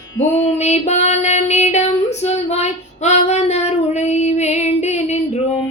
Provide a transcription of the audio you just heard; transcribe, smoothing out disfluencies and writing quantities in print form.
பூமி பாலனிடம் சொல்வாய் அவன் அருளை வேண்டி நின்றோம்.